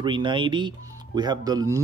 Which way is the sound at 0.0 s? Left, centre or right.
Centre.